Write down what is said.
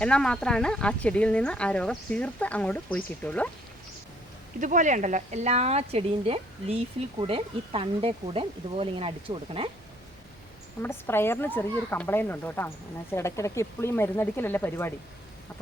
എന്നാൽ മാത്രമാണ് ആ ചെടിയിൽ നിന്ന് ആ രോഗം തീർത്ത് അങ്ങോട്ട് പോയി കിട്ടുള്ളൂ. ഇതുപോലെ ഉണ്ടല്ലോ എല്ലാ ചെടീന്റെ ലീഫിൽ കൂടെ ഈ തണ്ടേ കൂടെ ഇതുപോലെ ഇങ്ങനെ അടിച്ചു കൊടുക്കണേ. നമ്മുടെ സ്പ്രെയറിന് ചെറിയൊരു കംപ്ലൈന്റ് ഉണ്ട് കേട്ടോ. എന്ന് വെച്ചാൽ ഇടയ്ക്കിടയ്ക്ക് എപ്പോഴും ഈ മരുന്നടിക്കലല്ല പരിപാടി. അപ്പോൾ